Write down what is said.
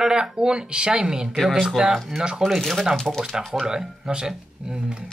Rara, un Shaymin. Creo que esta no es holo y creo que tampoco está en holo, ¿eh? No sé.